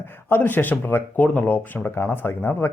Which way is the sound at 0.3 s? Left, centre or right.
Left.